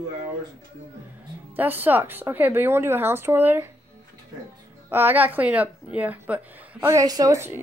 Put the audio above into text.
2 hours and 2 minutes. That sucks. Okay, but you want to do a house tour later? It depends. I got cleaned up, yeah, but okay, so it's.